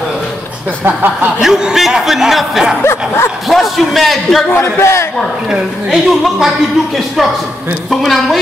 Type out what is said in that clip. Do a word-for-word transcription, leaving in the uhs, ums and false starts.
You big for nothing. Plus you mad dirt on the back. And you look like you do construction. So when I'm waiting.